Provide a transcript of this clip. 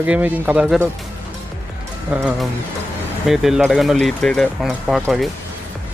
වගේම ඉතින් කතා කරොත් මේ තෙල් අඩ ගන්න ලීටරේට 55ක් වගේ.